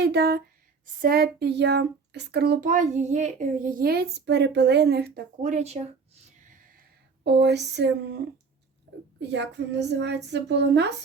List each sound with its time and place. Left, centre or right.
0.0 s speech: right
7.3 s speech: right
9.3 s speech: right